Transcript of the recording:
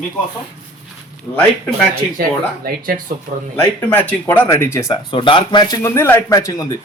మీకోసం light matching కూడా, light shirt super ఉంది. లైట్ మ్యాచింగ్ కూడా రెడీ చేశా. So dark matching ఉంది, లైట్ మ్యాచింగ్ ఉంది.